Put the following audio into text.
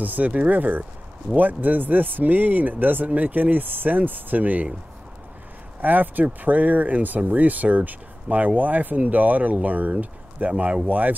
Mississippi River. What does this mean? It doesn't make any sense to me. After prayer and some research, my wife and daughter learned that my wife's